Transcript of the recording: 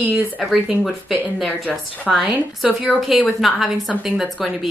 Keys, everything would fit in there just fine. So if you're okay with not having something that's going to be